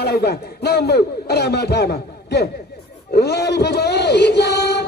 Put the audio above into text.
လိုက်ပါနောက်မို့အဲ့ဒါမှထားမှာကဲလာပြီဖေကျော်။